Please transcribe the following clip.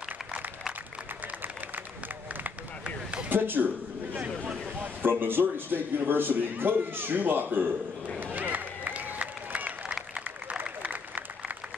Pitcher from Missouri State University, Cody Schumacher.